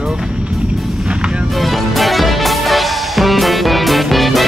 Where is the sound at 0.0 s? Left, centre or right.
Centre.